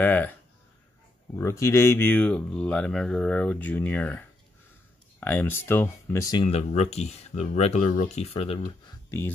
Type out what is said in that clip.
That. Rookie debut of Vladimir Guerrero Jr. I am still missing the rookie, the regular rookie for these.